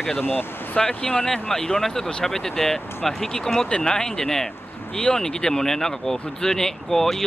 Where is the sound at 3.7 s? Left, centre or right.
Left; by 7.2 s centre.